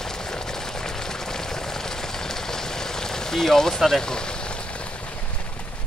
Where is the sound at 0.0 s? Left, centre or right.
Centre.